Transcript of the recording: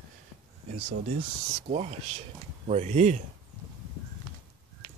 And so this squash right here.